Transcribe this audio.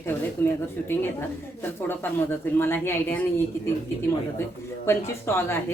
ठेवले. तुम्ही अगर शूटिंग घेतला तर थोडंफार मदत होईल. मला ही आयडिया नाही आहे किती किती मदत होईल. 25 स्टॉल आहे.